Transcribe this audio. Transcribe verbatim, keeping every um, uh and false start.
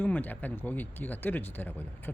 지금은 약간 고기기가 떨어지더라고요.